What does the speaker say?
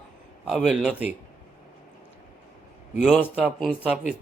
આવેલ નથી. વ્યવસ્થા પુનઃસ્થાપિત.